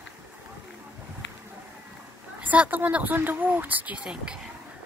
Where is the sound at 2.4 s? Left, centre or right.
Right.